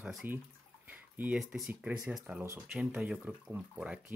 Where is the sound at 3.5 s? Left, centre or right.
Right.